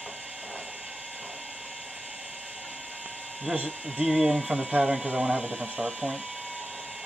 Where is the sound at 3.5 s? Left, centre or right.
Right.